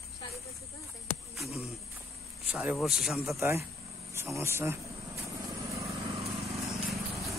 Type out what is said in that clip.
শাড়ি পরছে শান্তা, তাই সমস্যা।